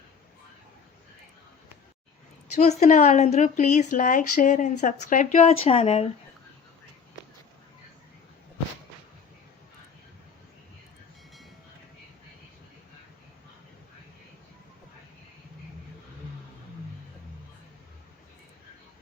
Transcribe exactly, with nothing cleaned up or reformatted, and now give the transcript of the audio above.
చూస్తున్న వాళ్ళందరూ please like, share and subscribe to our channel.